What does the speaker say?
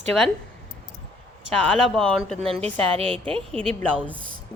One చాలా బాగుంటుందండి శారీ అయితే. ఇది బ్లౌజ్.